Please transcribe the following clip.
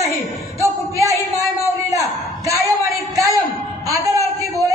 नाही. तो कुठल्याही माय माऊलीला कायम आणि कायम आदरार्थी बोले.